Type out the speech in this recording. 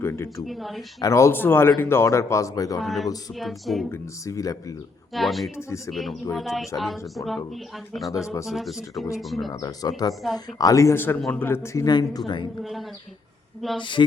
22, and also violating the order passed by the Honorable Supreme Court in Civil Appeal 1837 of 2024, Ali Hasan Mondal and others versus the State of West Bengal and others. অর্থাৎ আলী হাসান মন্ডলের 3929 সে।